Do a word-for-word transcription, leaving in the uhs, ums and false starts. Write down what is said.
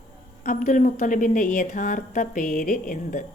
അബ്ദുൽ മുത്തലിബിന്റെ യഥാർത്ഥ പേര് എന്ത്?